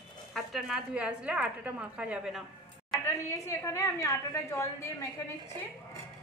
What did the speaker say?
হাতটা না ধুয়ে আসলে আটাটা মাখা যাবে না। আটা নিয়েছি এখানে, আমি আটাটা জল দিয়ে মেখে নিচ্ছি।